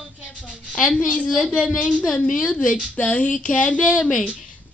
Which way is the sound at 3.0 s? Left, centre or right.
Left.